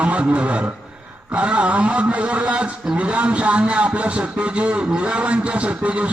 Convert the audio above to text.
अहमदनगर, कारण अहमदनगरलाच निजामशहाने आपल्या सत्तेची, निजामांच्या सत्तेची.